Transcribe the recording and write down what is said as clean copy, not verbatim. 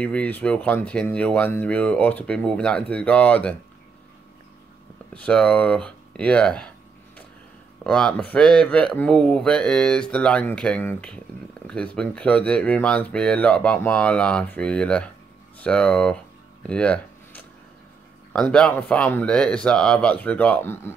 Series will continue and we'll also be moving out into the garden. So, yeah. Right, my favourite movie is The Lion King. Because it reminds me a lot about my life, really. So, yeah. And about my family is that I've actually got